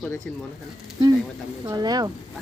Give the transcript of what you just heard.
ก็ได้ชิ้นมนต์นะครับ พอแล้ว